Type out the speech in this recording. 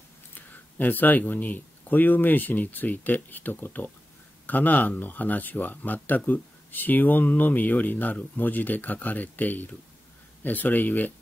最後に固有名詞について一言。カナアンの話は全く子音のみよりなる文字で書かれている。それゆえ、